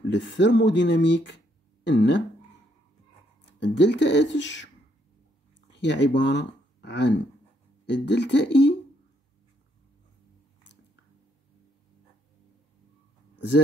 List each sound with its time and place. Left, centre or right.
0.1 s speech: left
3.5 s speech: left
5.7 s speech: left